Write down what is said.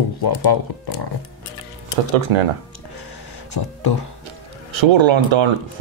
Vaan paukuttamaan. Sattuuks nenä? Sattuu. Suur-Lontoon.